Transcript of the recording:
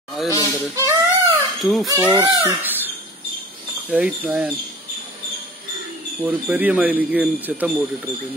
மயில் வந்துரு 2 4 6 8 9. ஒரு பெரிய மயில் இங்கே சத்தம் போட்டுட்டு இருக்கு.